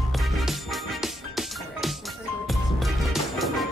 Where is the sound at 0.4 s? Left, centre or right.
Centre.